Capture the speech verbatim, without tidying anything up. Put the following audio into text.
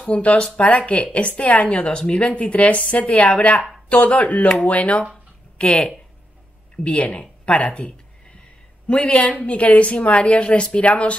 Juntos para que este año dos mil veintitrés se te abra todo lo bueno que viene para ti. Muy bien, mi queridísimo Aries, respiramos.